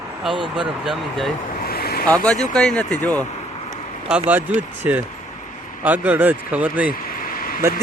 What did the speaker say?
આવો બરફ જામી જાય. આ બાજુ કંઈ નથી, જો આ બાજુ જ છે, આગળ જ, ખબર નહીં બધી.